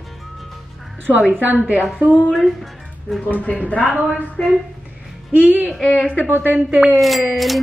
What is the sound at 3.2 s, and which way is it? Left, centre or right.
Speech, left.